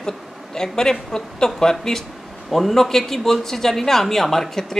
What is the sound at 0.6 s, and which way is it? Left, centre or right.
Speech, centre.